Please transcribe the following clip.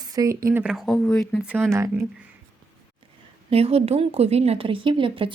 І не враховують національні. На його думку, вільна торгівля працює.